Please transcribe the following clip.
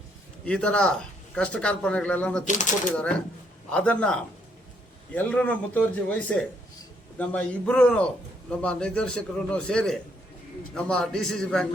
ಈ ಥರ ಕಷ್ಟ ಕಾರ್ಪಣ್ಯಗಳೆಲ್ಲ ತಿಳಿಸ್ಕೊಟ್ಟಿದ್ದಾರೆ. ಅದನ್ನು ಎಲ್ಲರೂ ಮುತುವರ್ಜಿ ವಹಿಸಿ ನಮ್ಮ ಇಬ್ಬರೂ ನಮ್ಮ ನಿರ್ದೇಶಕರು ಸೇರಿ ನಮ್ಮ DCC bank.